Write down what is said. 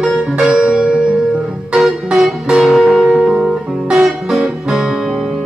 (no speech)